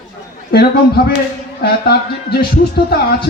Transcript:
এরকমভাবে তার যে সুস্থতা আছে।